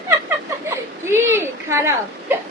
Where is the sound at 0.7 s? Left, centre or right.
Centre.